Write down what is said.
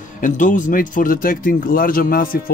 and those made for detecting larger massive